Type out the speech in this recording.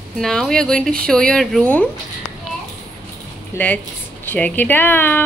Now we are going to show your room. Yes. Let's check it out.